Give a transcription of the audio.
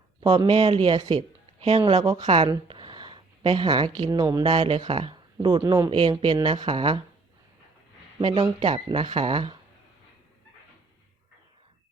พอแม่เลียเสร็จแห้งแล้วก็คลาน ไปหากินนมได้เลยค่ะ ดูดนมเองเป็นนะคะ ไม่ต้องจับนะคะ